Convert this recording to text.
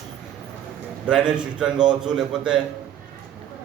Drainage system కావచ్చు, లేకపోతే.